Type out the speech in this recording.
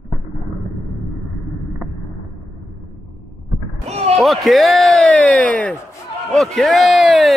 Ok! Ok!